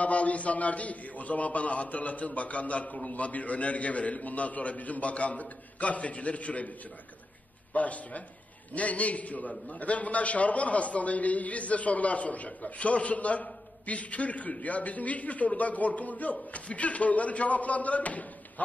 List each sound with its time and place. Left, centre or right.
0.0 s a man's voice: left
7.7 s a man's voice: left